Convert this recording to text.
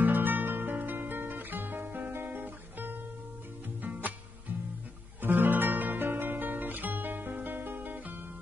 (no speech)